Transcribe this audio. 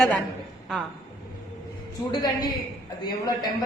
தான். சுடு தண்ணி அது எவ்வளவு.